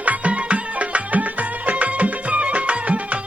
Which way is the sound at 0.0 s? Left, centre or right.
Right.